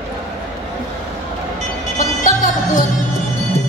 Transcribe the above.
បន្តការប្រកួត។